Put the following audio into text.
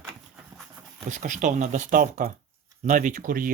Безкоштовна доставка, навіть кур'єр.